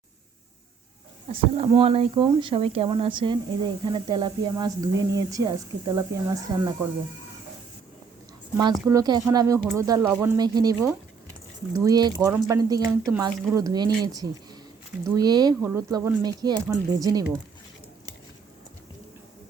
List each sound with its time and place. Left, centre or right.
1.3 s speech: right
8.9 s speech: centre
15.0 s speech: centre